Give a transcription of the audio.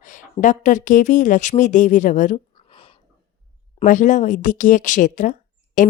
Doctor KV ಲಕ್ಷ್ಮೀದೇವಿರವರು ಮಹಿಳಾ ವೈದ್ಯಕೀಯ ಕ್ಷೇತ್ರ. ಎಂ.